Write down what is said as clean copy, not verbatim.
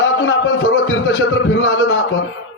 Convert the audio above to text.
आपण सर्व तीर्थक्षेत्र फिरून आलो ना आपण.